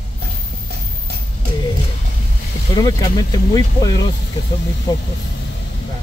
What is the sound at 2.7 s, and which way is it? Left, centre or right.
Speech, centre.